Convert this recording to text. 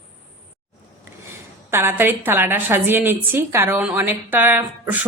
তাড়াতাড়ি থালাটা সাজিয়ে নিচ্ছি, কারণ অনেকটা।